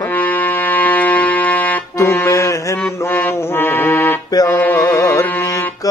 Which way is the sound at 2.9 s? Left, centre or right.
Left.